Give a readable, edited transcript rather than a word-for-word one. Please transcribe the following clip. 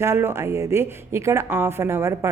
నిమిషాల్లో అయ్యేది ఇక్కడ half an hour.